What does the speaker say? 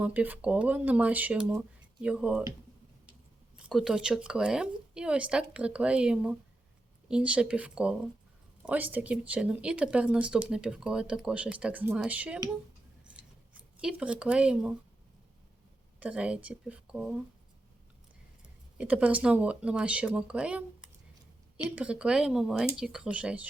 Півколо, намащуємо його куточок клеєм і ось так приклеюємо інше півколо. Ось таким чином. І тепер наступне півколо також ось так змащуємо і приклеїмо третє півколо. І тепер знову намащуємо клеєм і приклеїмо маленький кружечок.